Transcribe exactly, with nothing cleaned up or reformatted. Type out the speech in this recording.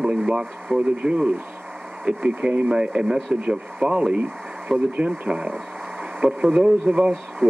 Blocks for the Jews. It became a, a message of folly for the Gentiles. But for those of us who